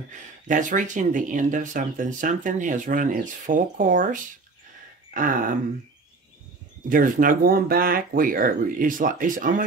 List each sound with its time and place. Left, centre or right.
0.5 s speech: right
6.9 s speech: right